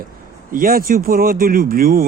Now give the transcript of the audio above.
Я цю породу люблю.